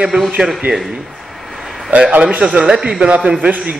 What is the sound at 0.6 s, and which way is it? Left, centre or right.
Speech, right.